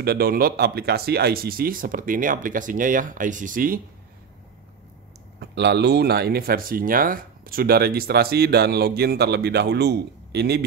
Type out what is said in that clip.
Sudah download aplikasi ICC, seperti ini aplikasinya ya, ICC. Lalu nah ini versinya, sudah registrasi dan login terlebih dahulu. Ini.